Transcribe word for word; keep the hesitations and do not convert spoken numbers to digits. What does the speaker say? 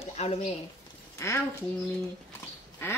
เอาละแม่ อ้าวถุงนี้